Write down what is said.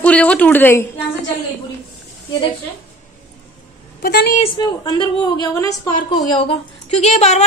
पूरी देखो टूट गई, यहाँ से जल गई पूरी। ये देख, पता नहीं इसमें अंदर वो हो गया होगा ना, स्पार्क हो गया होगा, क्योंकि ये बार बार।